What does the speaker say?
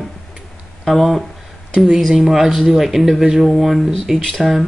I won't do these anymore. I just do like individual ones each time.